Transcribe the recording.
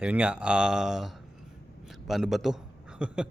Ayun nga, paano ba to?